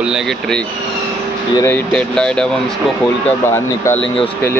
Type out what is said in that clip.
खोलने की ट्रिक। ये रही टेड लाइट, अब हम इसको खोल कर बाहर निकालेंगे। उसके लिए।